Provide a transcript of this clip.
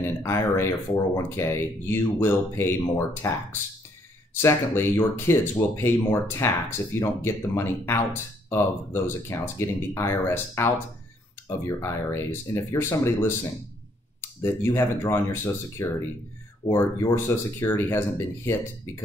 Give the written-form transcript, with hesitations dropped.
An IRA or 401k, you will pay more tax. Secondly, your kids will pay more tax if you don't get the money out of those accounts, getting the IRS out of your IRAs. And if you're somebody listening that you haven't drawn your Social Security or your Social Security hasn't been hit because